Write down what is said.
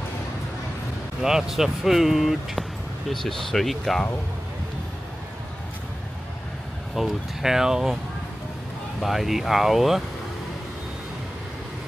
Lots of food. This is 水餃 Hotel by the hour.